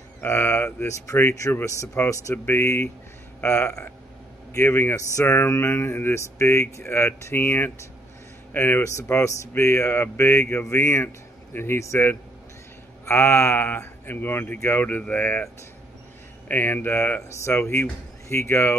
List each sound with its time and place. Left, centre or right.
0.2 s speech: left
1.4 s speech: left
2.0 s speech: left
5.2 s speech: left
8.8 s speech: left
9.5 s speech: left
11.8 s speech: left
16.4 s speech: left